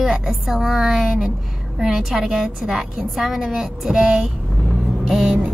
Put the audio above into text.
At the salon, and we're gonna try to go to that consignment event today and